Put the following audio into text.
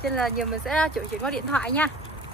Cho nên là giờ mình sẽ chuyển qua điện thoại nha.